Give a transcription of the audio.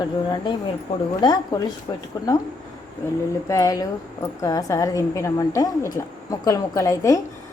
చూడండి, మిరప్పొడి కూడా కొలిసి పెట్టుకున్నాం. వెల్లుల్లిపాయలు ఒక్కసారి దింపినామంటే ఇట్లా ముక్కలు ముక్కలు అయితే.